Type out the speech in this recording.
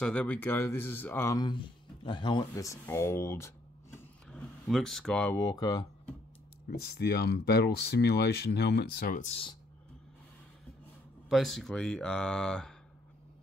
So there we go. This is a helmet that's old. Luke Skywalker. It's the battle simulation helmet, so it's basically